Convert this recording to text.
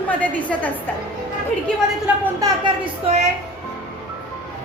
मध्ये दिसत असतात. खिडकीमध्ये तुला कोणता आकार दिसतोय?